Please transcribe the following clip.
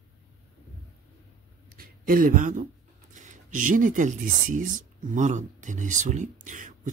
اللي بعده genital disease، مرض تناسلي.